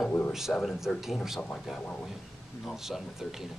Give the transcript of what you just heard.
We were 7-13 or something like that, weren't we? And all of a sudden, we're 13.